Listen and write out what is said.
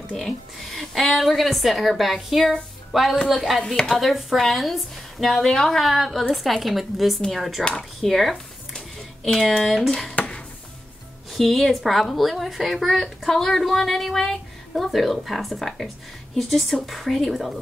Being. And we're gonna set her back here while we look at the other friends. Now they all have, well, this guy came with this NeoDrop here, and he is probably my favorite colored one anyway. I love their little pacifiers. He's just so pretty with all the